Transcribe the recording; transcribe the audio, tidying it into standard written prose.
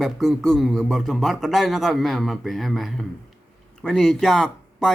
แบบกึ่งๆ หรือบ่สัมผัสก็ได้นะครับ แม่ มันเป๋น หันก่อ วันนี้จากไป